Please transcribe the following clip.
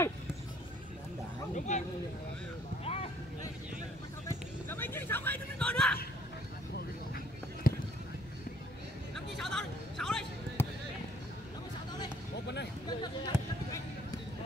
Một bên đây.